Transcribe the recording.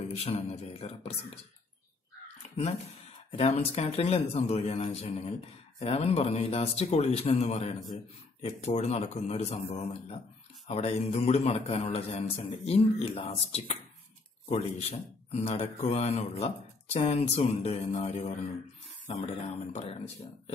Collision എന്ന പേരിൽ represent ചെയ്യും. എന്നാൽ രാമൻ സ്കാറ്ററിംഗിൽ എന്ത് സംഭവിക്കുകയെന്ന് വെച്ചിട്ടുണ്ടെങ്കിൽ, രാമൻ പറഞ്ഞു ഇലാസ്റ്റിക് കൊളീഷൻ എന്ന് പറയുന്നത് എപ്പോഴും നടക്കുന്ന ഒരു സംഭവമല്ല, അവിടെ എന്തും കൂടി നടക്കാനുള്ള ചാൻസ് ഉണ്ട്. In elastic collision നടക്കുവാനുള്ള chance ഉണ്ട് എന്നാര് പറഞ്ഞു? നമ്മുടെ രാമൻ പറയാണ് ചെയ്യുന്നത്.